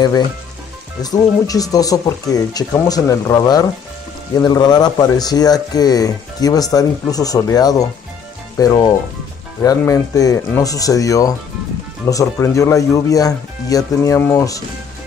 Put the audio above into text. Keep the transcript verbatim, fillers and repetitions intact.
Estuvo muy chistoso porque checamos en el radar y en el radar aparecía que, que iba a estar incluso soleado, pero realmente no sucedió. Nos sorprendió la lluvia y ya teníamos.